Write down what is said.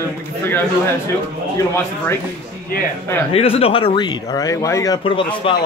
We can figure out who has who. You gonna watch the break? Yeah. He doesn't know how to read, all right? Why you gotta put him on the spot?